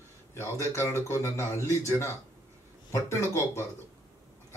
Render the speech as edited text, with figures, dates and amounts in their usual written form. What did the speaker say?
ಯಾವುದೇ ಕಾರಣಕ್ಕೂ ನನ್ನ ಹಳ್ಳಿ ಜನ ಪಟ್ಟಣಕ್ಕೆ ಹೋಗ್ಬಾರ್ದು.